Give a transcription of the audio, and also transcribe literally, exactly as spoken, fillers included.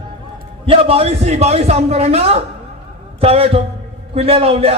या बावीस बावीस आमदारांना चाव्या ठोक कुल्या लावल्या.